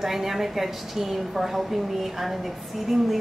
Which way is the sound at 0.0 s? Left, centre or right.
Centre.